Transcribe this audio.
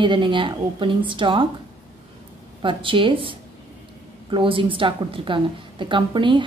இதுனுங்க opening stock, purchase, closing stock கொடுத்துருக்காங்க. The company